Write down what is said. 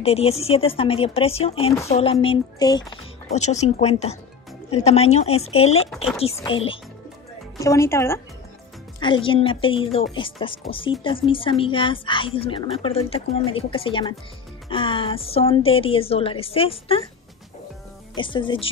De 17 está medio precio en solamente $8.50. El tamaño es LXL. Qué bonita, ¿verdad? Alguien me ha pedido estas cositas, mis amigas. Ay, Dios mío, no me acuerdo ahorita cómo me dijo que se llaman. Son de $10 esta. Esta es de